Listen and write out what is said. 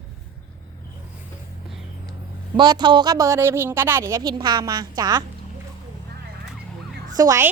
เบอร์โทรก็เบอร์ยายพินก็ได้เดี๋ยวยายพินพามาจ๋า สวย